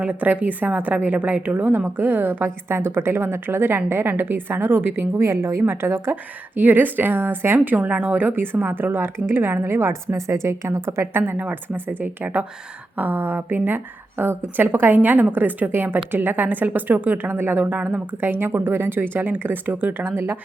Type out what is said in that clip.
ഇത്ര പീസേ മാത്രമേ അവൈലബിൾ ആയിട്ടുള്ളൂ. നമുക്ക് പാകിസ്ഥാൻ ദുപ്പട്ടയിൽ വന്നിട്ടുള്ളത് രണ്ടേ രണ്ട് പീസാണ്, റൂബി പിങ്കും യെല്ലോയും. മറ്റതൊക്കെ ഈ ഒരു സെയിം ട്യൂണിലാണ്, ഓരോ പീസ് മാത്രമേ ഉള്ളൂ. ആർക്കെങ്കിലും വേണമെന്നുണ്ടെങ്കിൽ വാട്സപ്പ് മെസ്സേജ് അയക്കാൻ നോക്കുക, പെട്ടെന്ന് തന്നെ വാട്സപ്പ് മെസ്സേജ് അയക്കാം കേട്ടോ. പിന്നെ ചിലപ്പോൾ കഴിഞ്ഞാൽ നമുക്ക് റീസ്റ്റോക്ക് ചെയ്യാൻ പറ്റില്ല, കാരണം ചിലപ്പോൾ സ്റ്റോക്ക് കിട്ടണമെന്നില്ല. അതുകൊണ്ടാണ് നമുക്ക് കഴിഞ്ഞാൽ കൊണ്ടുവരാൻ ചോദിച്ചാൽ എനിക്ക് റീസ്റ്റോക്ക് കിട്ടണമെന്നില്ല.